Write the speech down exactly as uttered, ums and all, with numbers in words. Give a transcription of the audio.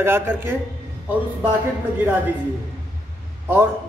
लगा करके और उस बाकेट में गिरा दीजिए और।